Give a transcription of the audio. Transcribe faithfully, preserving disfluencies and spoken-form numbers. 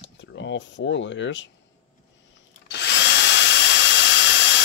Through all four layers.